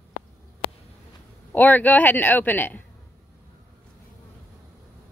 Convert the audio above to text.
Or go ahead and open it.